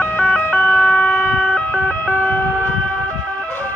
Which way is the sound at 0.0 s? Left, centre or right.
Centre.